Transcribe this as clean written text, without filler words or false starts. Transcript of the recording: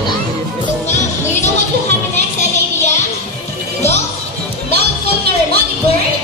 So, ma'am, do you know what will happen next, Lydia? No? Now it's called Money Bird.